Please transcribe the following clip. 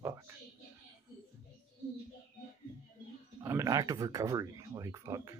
Fuck. I'm in active recovery. Like, fuck.